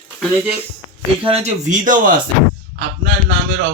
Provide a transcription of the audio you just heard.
মানে যে এখানে যে ভি দেওয়া আছে আপনার নামের।